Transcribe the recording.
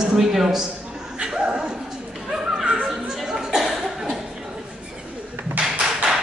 Three girls.